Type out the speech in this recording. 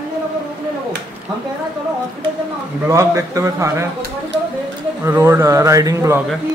Blog देखते हुए खा रहे हैं, road riding blog है।